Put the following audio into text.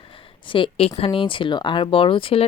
সে এখানেই ছিল। আর বড় ছেলে।